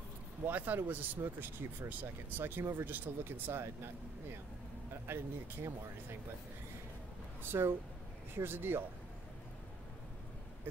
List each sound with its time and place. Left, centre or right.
0.5 s speech: right
5.0 s speech: right
7.4 s speech: right